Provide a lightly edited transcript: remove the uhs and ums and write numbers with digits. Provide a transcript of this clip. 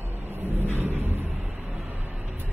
(no speech)